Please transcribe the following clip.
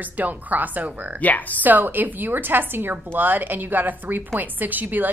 Don't cross over. Yes. So if you were testing your blood and you got a 3.6, you'd be like,